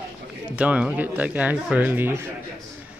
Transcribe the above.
Don't get that guy for a leave.